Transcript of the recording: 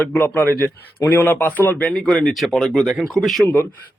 প্রোডাক্টগুলো আপনার এই যে উনি ওনার পার্সোনাল ব্র্যান্ডিং করে নিচ্ছে প্রোডাক্টগুলো দেখেন খুবই সুন্দর।